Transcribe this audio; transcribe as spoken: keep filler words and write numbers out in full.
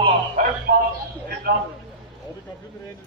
Huismans is dat.